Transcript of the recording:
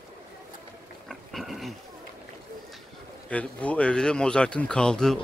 Evet, bu evde de Mozart'ın kaldığı.